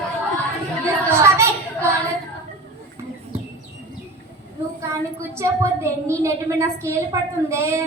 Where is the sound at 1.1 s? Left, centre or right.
Centre.